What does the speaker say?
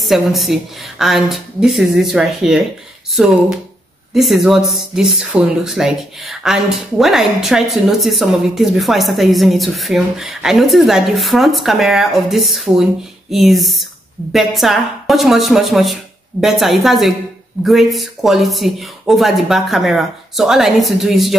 70, and this is it right here. So this is what this phone looks like. And when I tried to notice some of the things before I started using it to film, I noticed that the front camera of this phone is better, much, much, much, much better. It has a great quality over the back camera. So all I need to do is